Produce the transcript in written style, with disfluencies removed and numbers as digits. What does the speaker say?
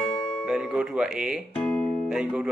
Then you go to a A, then you go to